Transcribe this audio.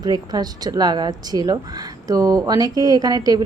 Breakfast লাগাচ্ছিল। তো অনেকেই এখানে টেবিল।